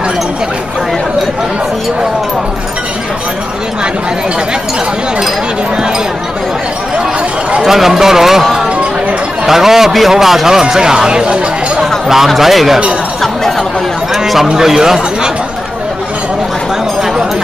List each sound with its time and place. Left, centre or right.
7.6 s a man's voice: centre
12.3 s speech: centre
14.1 s a man's voice: centre